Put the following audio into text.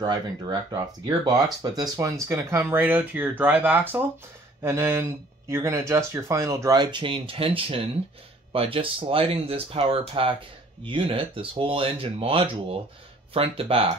Driving direct off the gearbox, but this one's going to come right out to your drive axle, and then you're going to adjust your final drive chain tension by just sliding this PowerPack unit, this whole engine module, front to back.